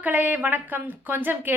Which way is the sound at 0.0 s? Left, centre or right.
Right.